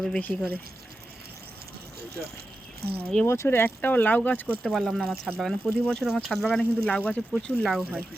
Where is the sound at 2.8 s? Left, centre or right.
Right.